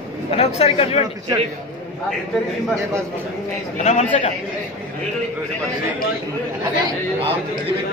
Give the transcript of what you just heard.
అన్న ఒకసారి ఇక్కడ చూడండి అన్న, 1 సెకండ్.